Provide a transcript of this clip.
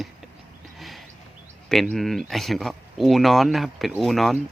เป็นไอ้อย่างก็อูนอนนะครับ เป็นอูนอน